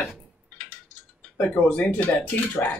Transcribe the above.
That goes into that T-track.